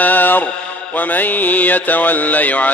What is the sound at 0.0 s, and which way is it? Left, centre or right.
Mantra, left.